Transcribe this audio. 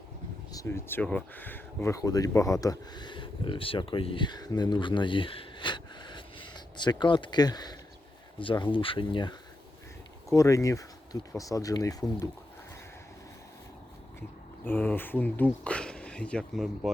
Від цього виходить багато всякої ненужної цикадки, заглушення коренів. Тут посаджений фундук. Фундук, як ми бачимо,